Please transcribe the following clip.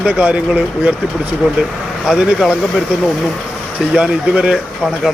കാര്യങ്ങൾ ഉയർത്തിപ്പിടിച്ചുകൊണ്ട് അതിന് കളങ്കം വരുത്തുന്ന ഒന്നും ചെയ്യാൻ ഇതുവരെ പാണക്കാട്.